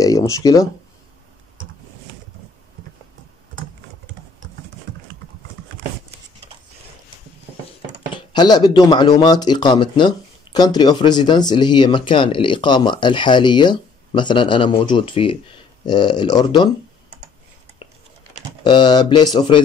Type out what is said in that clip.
أي مشكلة. هلأ بده معلومات إقامتنا. Country of residence اللي هي مكان الإقامة الحالية، مثلا أنا موجود في الأردن. Place of.